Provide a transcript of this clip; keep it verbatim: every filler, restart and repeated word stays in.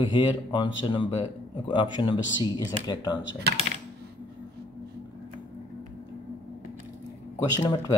Here answer number option number C is the correct answer. Question number twelve.